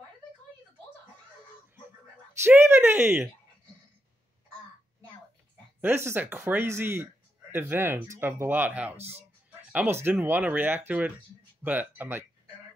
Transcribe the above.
Why do they call you the Bulldog? Jiminy! Now it makes sense. This is a crazy event of the Lotthouse. I almost didn't want to react to it, but I'm like,